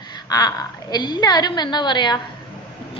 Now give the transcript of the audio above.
എല്ലാവരും എന്താ പറയുക.